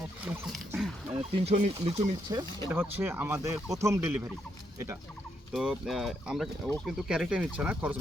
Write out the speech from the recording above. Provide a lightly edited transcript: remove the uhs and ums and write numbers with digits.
300 লিচু নিচ্ছে। এটা হচ্ছে আমাদের প্রথম ডেলিভারি এটা। তো আমরা ও কিন্তু ক্যারেটে নিচ্ছে না, খরচ।